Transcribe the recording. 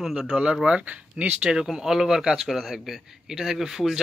সুন্দর dollar work, নিচটা এরকম অল ওভার কাজ করা থাকবে। এটা থাকবে ফুল।